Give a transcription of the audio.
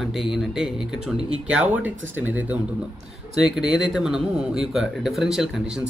అంటే ఏంటంటే ఇక్కడ చూడండి, ఈ క్యావోటిక్ సిస్టమ్ ఏదైతే ఉంటుందో, సో ఇక్కడ ఏదైతే మనము ఈ యొక్క డిఫరెన్షియల్ కండిషన్స్